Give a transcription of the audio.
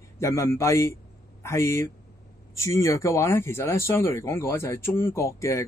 人民幣係轉弱嘅話咧，其實咧相對嚟講嘅話就係中國嘅。